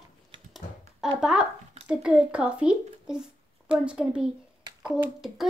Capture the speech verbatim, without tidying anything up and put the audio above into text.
About the good coffee. This one's gonna be called The Good.